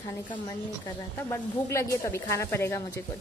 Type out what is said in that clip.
खाने का मन नहीं कर रहा था, बट भूख लगी है तो अभी खाना पड़ेगा मुझे कुछ।